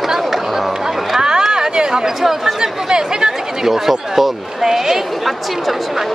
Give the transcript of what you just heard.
아, 아니요. 한 제품에 세 가지 기능이 다 있어요. 6번. 네. 아침, 점심, 아니면.